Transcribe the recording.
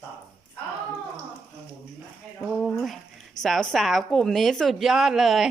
โอ้ยสาวๆกลุ่มนี้สุดยอดเลย